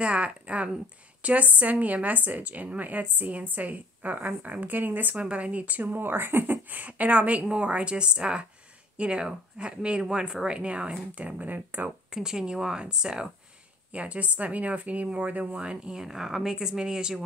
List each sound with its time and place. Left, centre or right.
0.0 s a woman's voice: right
12.1 s speech: centre
13.9 s speech: right
15.6 s speech: centre